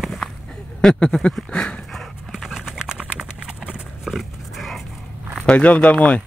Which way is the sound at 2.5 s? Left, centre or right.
Centre.